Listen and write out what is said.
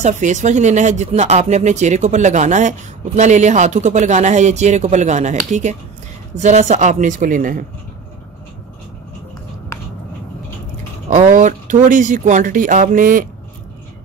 सा face wash लेना है, जितना आपने अपने चेहरे के ऊपर लगाना है उतना ले लिया, हाथों के ऊपर लगाना है या चेहरे के ऊपर लगाना है, ठीक है। ज़रा सा आपने इसको लेना है और थोड़ी सी क्वांटिटी आपने।